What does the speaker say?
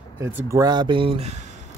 It's grabbing.